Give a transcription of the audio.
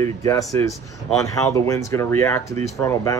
Guesses on how the wind's going to react to these frontal boundaries.